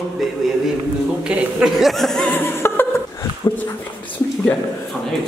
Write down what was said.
Okej. Åh jävlar, det smyger. Fan, jag är ju